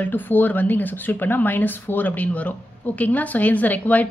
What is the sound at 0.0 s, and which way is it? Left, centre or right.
A woman's voice, left.